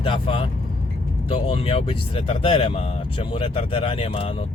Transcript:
DAF-a, to on miał być z retarderem, a czemu retardera nie ma, no.